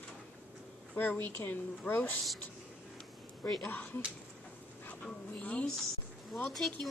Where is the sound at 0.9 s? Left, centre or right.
Left.